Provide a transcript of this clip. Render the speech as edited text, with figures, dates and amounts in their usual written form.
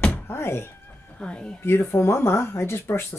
Hi. Hi. Beautiful mama. I just brushed the